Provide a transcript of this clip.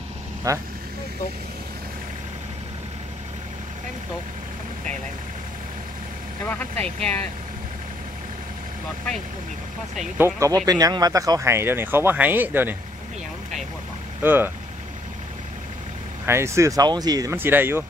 ฮะ ไฟตก ไฟมันตก ถ้ามันไกลอะไรนะ แต่ว่าคันใส่แค่หลอดไฟพวกนี้ก็พอใส่อยู่ ตกก็บ่เป็นหยัง ว่าแต่เขาให้เดี๋ยวนี้ เขาบ่ให้เดี๋ยวนี้ มันเป็นหยัง มันไกลโพดบ่ เออ ให้ซื้อเสาจั่งซี้มันสิได้อยู่